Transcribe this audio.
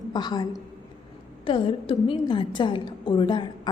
पाहाल तर तुम्ही नाचाल, ओरडाल.